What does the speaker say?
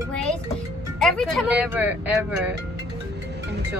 Ways. Every time never ever enjoy.